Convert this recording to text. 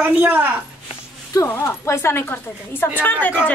कनिया तो पैसा नहीं करते थे, ई सब छोड़ देते।